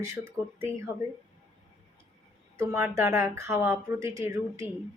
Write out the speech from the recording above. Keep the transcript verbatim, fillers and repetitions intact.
পরিশোধ করতেই হবে। তোমার দ্বারা খাওয়া প্রতিটি রুটি।